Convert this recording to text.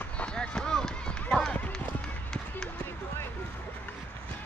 Jackson.